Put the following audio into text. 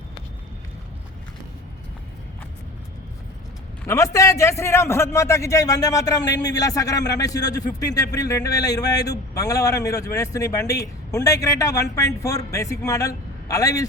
నమస్తే, జై శ్రీరామ్, భరత్ మాతాకి జై, వందే మాతరం. నేను మీ విలాసాగరం రమేష్. ఈరోజు 15th April 2025 మంగళవారం. ఈరోజు వేస్తున్న బండి Hyundai Creta 1.4 basic model, alloy.